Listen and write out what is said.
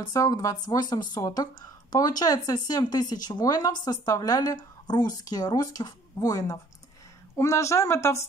0,28. Получается, 7000 воинов составляли русские, русских воинов. Умножаем это в